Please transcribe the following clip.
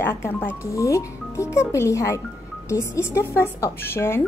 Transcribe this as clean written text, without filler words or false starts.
Akan bagi tiga pilihan. This is the first option.